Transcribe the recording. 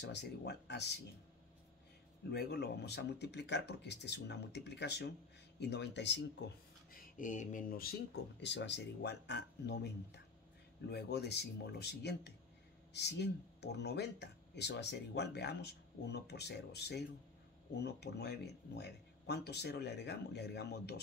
Va a ser igual a 100. Luego lo vamos a multiplicar porque esta es una multiplicación y 95 menos 5, eso va a ser igual a 90. Luego decimos lo siguiente, 100 por 90, eso va a ser igual, veamos, 1 por 0, 0, 1 por 9, 9. ¿Cuántos ceros le agregamos? Le agregamos 2.